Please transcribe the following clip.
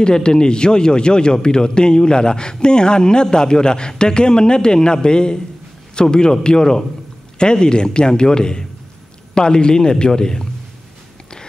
တဲ့တနေ့ရော့ရော့ရော့ရော့ပြီးတော့သင်ယူလာတာသင်ဟာနတ်တာပြောတာတကယ်မနတ်တဲ့နတ်ပဲဆိုပြီးတော့ပြောတော့အဲ့ဒီတင်ပြန်ပြောတယ်ပါဠိလေးနဲ့ပြောတယ်။